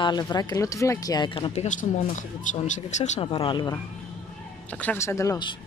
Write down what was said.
Άλευρα και λέω τι βλακεία έκανα. Πήγα στο Μόναχο που ψώνισα και ξέχασα να πάρω άλευρα. Τα ξέχασα εντελώς.